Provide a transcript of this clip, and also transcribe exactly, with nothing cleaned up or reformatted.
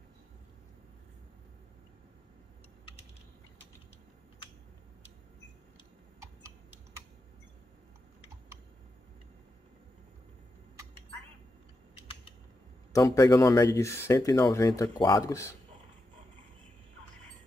Estamos pegando uma média de cento e noventa quadros.